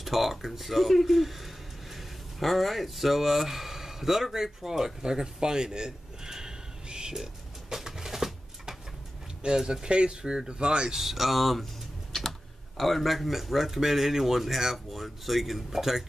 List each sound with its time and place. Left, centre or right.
0.0 s speech: centre
7.7 s a sound: centre
9.4 s speech: right
11.0 s speech: centre